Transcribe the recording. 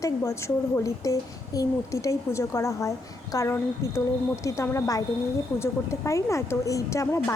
প্রত্যেক বছর হোলিতে এই মূর্তিটাই পুজো করা হয়, কারণ পিতলের মূর্তি তো আমরা বাইরে নিয়ে গিয়ে পুজো করতে পারি না, তো এইটা আমরা।